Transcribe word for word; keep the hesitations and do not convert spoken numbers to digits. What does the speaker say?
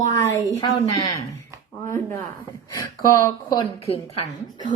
ควาย เข้านา นา คอคนขึงขัง